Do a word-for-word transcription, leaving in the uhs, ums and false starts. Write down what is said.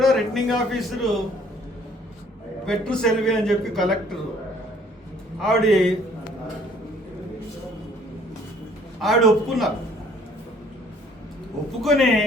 Returning officer Vetri Selvi అని చెప్పి collector ఆవిడ ఆవిడ ఒప్పుకున్నారు. ఒప్పుకొని.